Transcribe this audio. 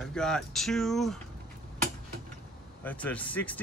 I've got two, that's a 60